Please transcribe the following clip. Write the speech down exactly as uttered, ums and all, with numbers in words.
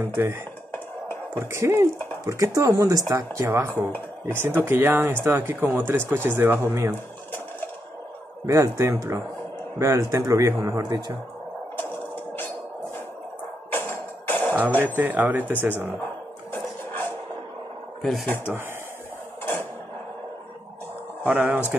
Gente. ¿Por qué? ¿Por qué todo el mundo está aquí abajo? Y siento que ya han estado aquí como tres coches debajo mío. Ve al templo. Ve al templo viejo, mejor dicho. Ábrete, ábrete, sésamo. Perfecto. Ahora vemos que